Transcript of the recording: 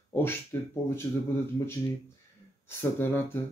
Още повече да бъдат мъчени. Сатаната.